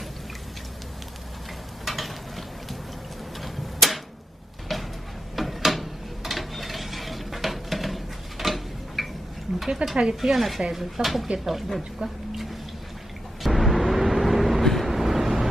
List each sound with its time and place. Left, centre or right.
1.8 s stir: centre
3.3 s a sound: centre
5.4 s mechanisms: centre
9.6 s speech: centre
10.2 s speech: centre
11.9 s a sound: centre
13.4 s vehicle: centre
14.6 s vehicle: centre
14.8 s vehicle: centre